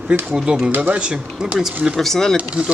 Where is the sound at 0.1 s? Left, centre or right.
Right.